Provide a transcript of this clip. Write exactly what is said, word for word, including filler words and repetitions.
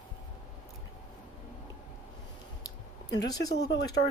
It just tastes a little bit like strawberry.